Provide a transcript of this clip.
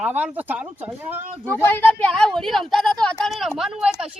ખાવાનું તો સારું ચાલે. તો પછી તાર પેલા હોળી રમતા હતા તો અત્યારે રમવાનું હોય કશું.